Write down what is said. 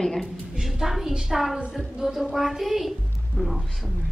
Amiga? Justamente, tá a luz do outro quarto e aí? Nossa, mano.